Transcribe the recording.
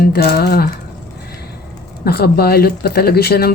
Ganda. Nakabalot pa talaga siya ng